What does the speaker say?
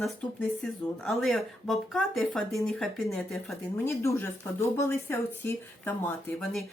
Наступний сезон. Але Бобкат F1 і Хапінет F1 мені дуже сподобалися оці томати. Вони